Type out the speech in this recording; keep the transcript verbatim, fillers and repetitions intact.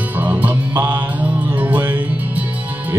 From a mile away.